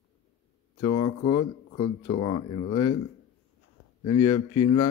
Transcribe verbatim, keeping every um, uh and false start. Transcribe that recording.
Torah code, code Torah in red. Then you have P.